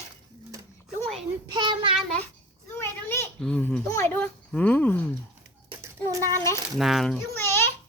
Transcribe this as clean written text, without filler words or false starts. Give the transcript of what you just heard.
ลุงเหวยแพรนานไหมลุงเหวยดูนี่ ลุงเหวยดู หนูนานไหม นาน ลุงเหวย